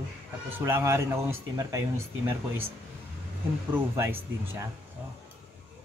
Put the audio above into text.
Tapos wala nga rin akong steamer, kaya yung steamer ko is improvised din siya. So,